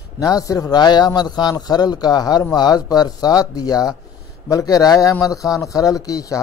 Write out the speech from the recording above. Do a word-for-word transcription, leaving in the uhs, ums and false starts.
न सिर्फ राय अहमद खान खरल का हर महाज पर साथ दिया, बल्कि राय अहमद खान खरल की।